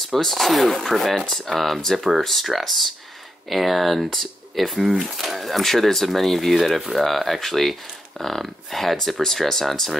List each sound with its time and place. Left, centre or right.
0.1 s speech: centre